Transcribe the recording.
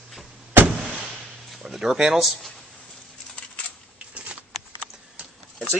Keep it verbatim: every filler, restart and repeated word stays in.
or the door panels. And so